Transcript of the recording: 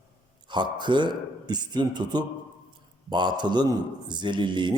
Hakkı üstün tutup batılın zelilliğini.